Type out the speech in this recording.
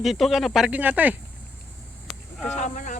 Dito ano, parking ata eh. Kasama na.